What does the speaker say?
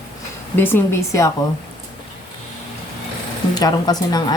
Busy-busy ako. Nagkaroon kasi ng